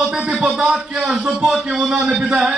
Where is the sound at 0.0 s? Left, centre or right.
Centre.